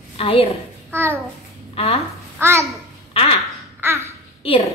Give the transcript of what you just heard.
Air. Al. A. Al. A. A. Ir.